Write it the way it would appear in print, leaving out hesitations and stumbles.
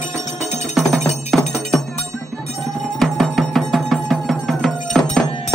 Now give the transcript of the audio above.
(no speech)